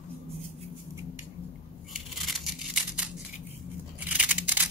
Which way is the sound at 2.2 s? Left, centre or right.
Centre.